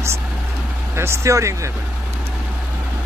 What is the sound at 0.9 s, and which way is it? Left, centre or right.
Speech, right.